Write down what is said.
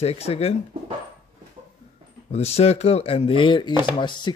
Hexagon with a circle, and there is my 6.